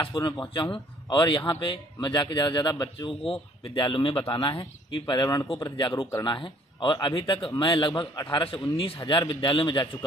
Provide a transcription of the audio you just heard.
बिलासपुर में पहुंचा हूं और यहां पे मैं जाके ज़्यादा से ज़्यादा बच्चों को विद्यालयों में बताना है कि पर्यावरण को प्रति जागरूक करना है। और अभी तक मैं लगभग 18 से 19 हज़ार विद्यालयों में जा चुका।